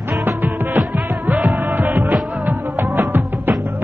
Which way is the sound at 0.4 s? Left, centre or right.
Centre.